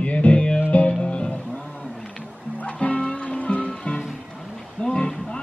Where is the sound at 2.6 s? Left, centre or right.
Left.